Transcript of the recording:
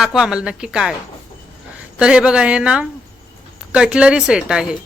दाखवा आम्हाला नक्की काय. तर हे बघा, हे ना कटलरी सेट आहे.